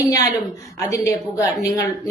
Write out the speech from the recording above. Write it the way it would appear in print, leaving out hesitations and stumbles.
കഴിഞ്ഞാലും അതിന്റെ പുക നിങ്ങൾ.